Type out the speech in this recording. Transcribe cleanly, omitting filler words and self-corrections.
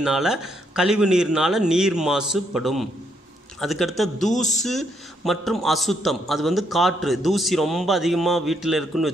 கழிவு நீர்னால நீர் மாசுபடும். அதுக்கடுத்து தூசு மற்றும் அசுத்தம். அது வந்து காற்று தூசி ரொம்ப அதிகமாக வீட்டில் இருக்குன்னு.